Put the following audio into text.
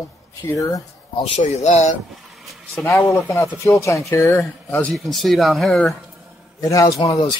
heater. I'll show you that. So now we're looking at the fuel tank here. As you can see down here, it has one of those